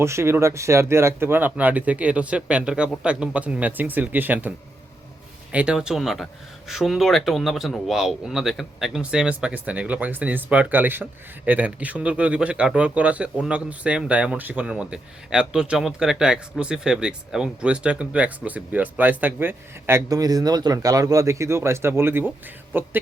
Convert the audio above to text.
অবশ্যই ভিডিওটাকে শেয়ার দিয়ে রাখতে পারেন আপনার আইডি থেকে। এটা হচ্ছে প্যান্টের কাপড়টা, একদম পাচ্ছেন ম্যাচিং সিল্কি শ্যান্টন। এটা হচ্ছে ওন্নাটা, সুন্দর একটা ওন্না পাচ্ছেন। ওয়াও, ওন্না দেখেন একদম সেম এস পাকিস্তানি, এগুলো পাকিস্তানি ইন্সপায়ার্ড কালেকশন। এই দেখেন কি সুন্দর করে দুই পাশে কাটওয়ার্ক করা আছে, ওন্না কিন্তু সেম ডায়মন্ড শিফনের মধ্যে। এত চমৎকার একটা এক্সক্লুসিভ ফেব্রিক্স এবং ড্রেসটা কিন্তু exclusive viewers. Price থাকবে একদমই রিজনেবল। চলেন কালারগুলো দেখিয়ে দেবো, প্রাইসটা বলে দিব। প্রত্যেক।